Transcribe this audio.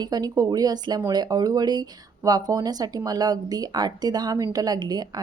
आणि कोवळी असल्यामुळे अळूवडी वाफवण्यासाठी मला अगदी 8 ते 10 मिनटं लागली.